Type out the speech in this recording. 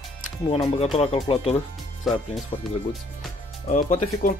Bun, am băgat-o la calculator, s-a aprins, foarte drăguț. Poate fi